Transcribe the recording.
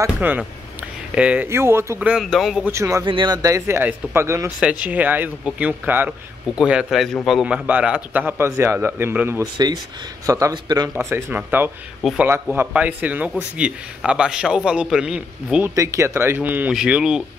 Bacana. E o outro grandão vou continuar vendendo a R$ 10. Tô pagando R$ 7, um pouquinho caro. Vou correr atrás de um valor mais barato, tá, rapaziada? Lembrando vocês, só tava esperando passar esse Natal. Vou falar com o rapaz, se ele não conseguir abaixar o valor pra mim, vou ter que ir atrás de um gelo.